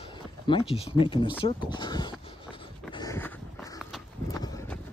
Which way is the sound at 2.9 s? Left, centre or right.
Centre.